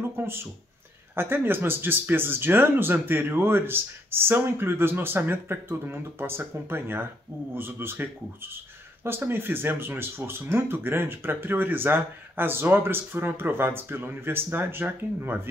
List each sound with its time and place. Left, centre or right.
1.1 s speech: right